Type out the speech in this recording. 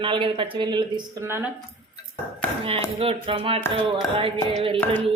4-5 పచ్చి వెల్లుల్లి తీసుకున్నాను. మ్యాంగో, టమాటో, అలాగే వెల్లుల్లి.